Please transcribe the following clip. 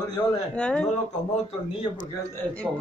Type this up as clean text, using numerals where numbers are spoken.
No lo conozco el niño porque es.